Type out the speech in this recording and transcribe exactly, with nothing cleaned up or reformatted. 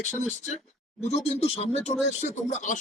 এসছে। পুজো কিন্তু সামনে চলে এসছে, তোমরা।